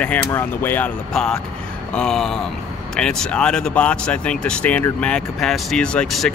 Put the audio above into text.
Hammer on the way out of the POC. And it's out of the box. I think the standard mag capacity is like 6.